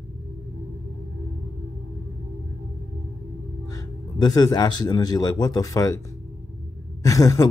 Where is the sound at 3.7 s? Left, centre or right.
Centre.